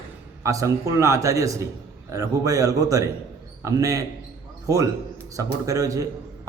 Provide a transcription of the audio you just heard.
આ સંકુલના આચાર્ય શ્રી રઘુભાઈ અલગોતરે અમને full support કર્યો છે.